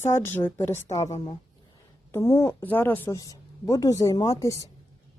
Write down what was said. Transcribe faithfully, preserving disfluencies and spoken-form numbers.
Саджу і переставимо. Тому зараз ось буду займатися.